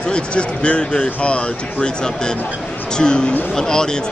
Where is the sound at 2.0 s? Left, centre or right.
Centre.